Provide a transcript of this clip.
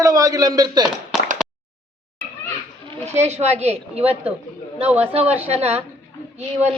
ಪೂರ್ಣವಾಗಿ ನಂಬಿರ್ತೇವೆ. ವಿಶೇಷವಾಗಿ ಇವತ್ತು ನಾವು ಹೊಸ ವರ್ಷನ ಈ ಒಂದು.